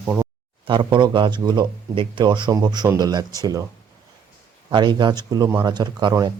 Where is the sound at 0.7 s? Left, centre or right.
Centre.